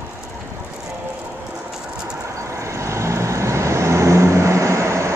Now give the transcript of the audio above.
(no speech)